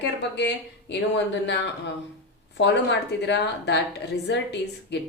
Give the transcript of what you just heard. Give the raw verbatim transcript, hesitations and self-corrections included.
Care ಬಗ್ಗೆ ಏನೋ ಒಂದನ್ನ ಫಾಲೋ ಮಾಡ್ತಿದ್ದೀರಾ, that result is get.